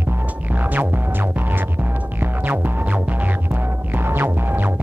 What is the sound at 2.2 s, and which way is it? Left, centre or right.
Music, right.